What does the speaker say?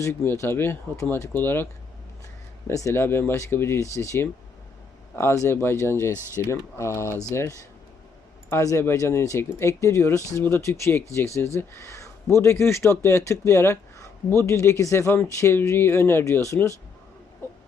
Gözükmüyor tabi otomatik olarak. Mesela ben başka bir dil seçeyim. Azerbaycanca'yı seçelim. Azerbaycan dilini çektim. Ekle diyoruz. Siz burada Türkçe ekleyeceksiniz. Buradaki 3 noktaya tıklayarak bu dildeki sefam çeviriyi öner diyorsunuz.